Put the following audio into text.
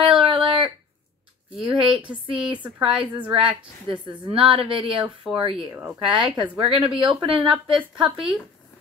Spoiler alert, if you hate to see surprises wrecked, this is not a video for you, okay? Because we're going to be opening up this puppy.